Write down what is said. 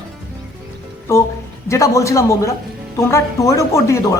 তো যেটা বলছিলাম বন্ধুরা, তোমরা টোয়ের ওপর দিয়ে।